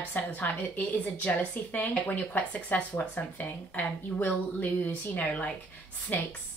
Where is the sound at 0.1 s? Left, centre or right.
Left.